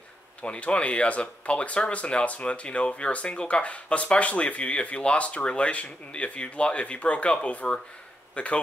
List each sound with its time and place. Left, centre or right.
0.4 s speech: centre